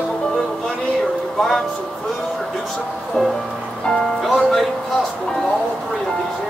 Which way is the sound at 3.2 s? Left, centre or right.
Left.